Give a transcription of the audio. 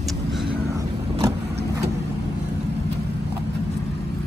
(no speech)